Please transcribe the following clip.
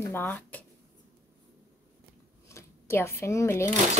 Mark. Det er fandme længere.